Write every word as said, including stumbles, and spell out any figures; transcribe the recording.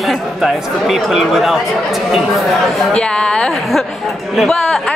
That is for people without teeth. Yeah. Well,